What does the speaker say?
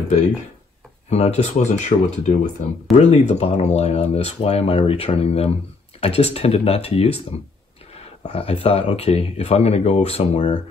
Big, and I just wasn't sure what to do with them. Really, the bottom line on this, why am I returning them? I just tended not to use them. I thought, okay, if I'm going to go somewhere,